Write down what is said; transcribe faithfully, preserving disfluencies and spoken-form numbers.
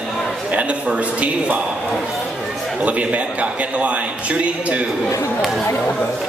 And the first team foul. Olivia Babcock at the line, shooting two.